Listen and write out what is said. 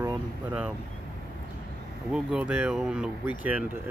On, but I will go there on the weekend.